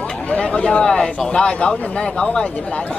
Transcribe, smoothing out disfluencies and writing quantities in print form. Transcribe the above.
Đây cô dâu ơi, rồi cậu nhìn đây, cậu coi nhìn lại.